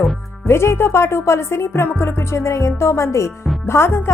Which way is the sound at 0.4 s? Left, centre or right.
Left.